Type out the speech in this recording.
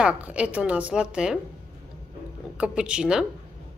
Так, это у нас латте, капучино.